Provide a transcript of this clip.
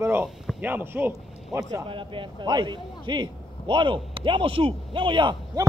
Però, andiamo su, forza, vai, sì, buono, andiamo su, andiamo là, andiamo.